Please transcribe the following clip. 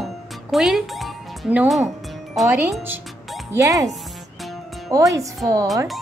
Quill? No. Orange? Yes. O is for.